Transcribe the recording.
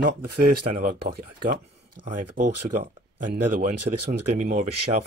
Not the first Analogue Pocket I've got. I've also got another one, so this one's going to be more of a shelf.